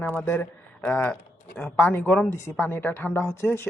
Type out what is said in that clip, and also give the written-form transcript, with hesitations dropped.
আমাদের পানি গরম দিছি, পানিটা ঠান্ডা হচ্ছে।